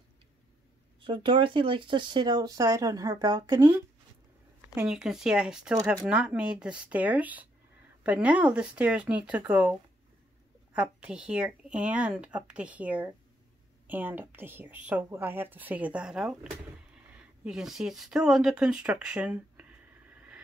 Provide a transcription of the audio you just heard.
So Dorothy likes to sit outside on her balcony. And you can see I still have not made the stairs. But now the stairs need to go up to here and up to here and up to here. So I have to figure that out. You can see it's still under construction.